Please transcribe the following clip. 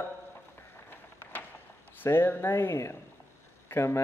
7 a.m. Come